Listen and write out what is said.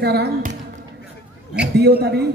Sekarang Tio tadi.